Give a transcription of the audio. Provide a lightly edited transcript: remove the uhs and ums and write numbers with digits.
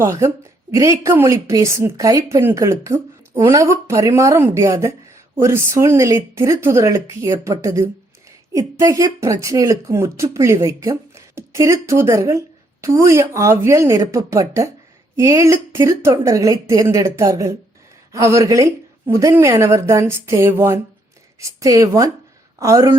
கிரேக்க மொழி பேசும் கைப்பெண்களுக்கு உணவு பரிமாற முடியாத ஒரு சூழ்நிலை திருத்தூதர்களுக்கு ஏற்பட்டது. இத்தகைய பிரச்சனைகளுக்கு முற்றுப்புள்ளி வைக்க திருத்தூதர்கள் தூய ஆவியால் நிரப்பப்பட்ட 7 திருத்தொண்டர்களை தேர்ந்தெடுத்தார்கள். அவர்களில் முதன்மையானவர்தான் ஸ்தேவான். ஸ்தேவான் அருள்.